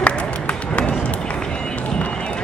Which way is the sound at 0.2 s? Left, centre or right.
Left.